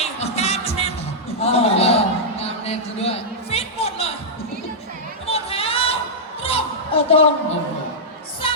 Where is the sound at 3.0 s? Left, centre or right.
Centre.